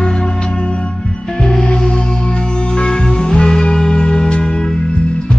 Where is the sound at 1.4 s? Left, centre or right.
Centre.